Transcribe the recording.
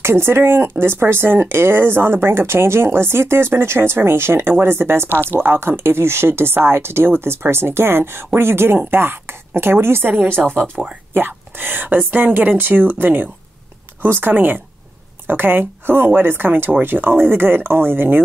Considering this person is on the brink of changing, let's see if there's been a transformation and what is the best possible outcome if you should decide to deal with this person again. What are you getting back? Okay, what are you setting yourself up for? Yeah. Let's then get into the new. Who's coming in? Okay, who and what is coming towards you? Only the good, only the new.